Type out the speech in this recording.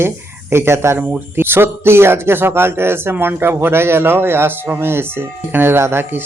এটা তার মূর্তি। সত্যি আজকে সকালটা এসে মনটা ভরে গেল এই আশ্রমে এসে। এখানে রাধা।